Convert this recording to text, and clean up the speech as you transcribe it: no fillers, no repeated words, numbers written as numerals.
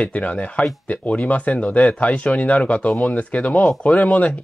っていうのはね、入っておりませんので、対象になるかと思うんですけども、これもね、